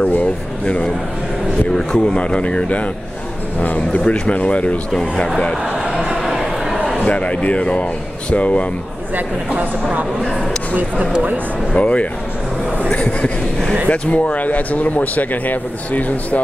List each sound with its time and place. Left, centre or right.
1.7 s a man's voice: centre
6.2 s a sound: centre
7.1 s a man's voice: left
10.7 s speech: right
11.7 s a man's voice: left